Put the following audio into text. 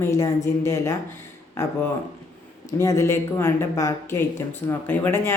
മൈലാഞ്ചിന്റെ ഇല. അപ്പോൾ ഇനി അതിലേക്ക് വേണ്ട ബാക്കി ഐറ്റംസ് നോക്കാം. ഇവിടെ ഞാൻ